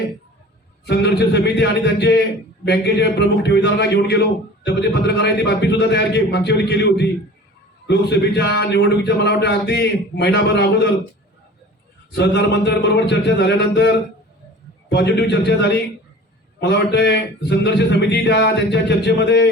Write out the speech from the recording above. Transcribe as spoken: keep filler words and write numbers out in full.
संघर्ष समिती आणि त्यांचे बँकेचे प्रमुख ठेवीदारांना घेऊन गेलो. त्यामध्ये पत्रकारांनी ती बातमी सुद्धा तयार केली, मागच्या वेळी केली होती. लोकसभेच्या निवडणुकीच्या मला वाटतं अगदी महिनाभर अगोदर सहकार मंत्र्यांबरोबर चर्चा झाल्यानंतर पॉझिटिव्ह चर्चा झाली. मला वाटतंय संघर्ष समिती त्या त्यांच्या चर्चेमध्ये.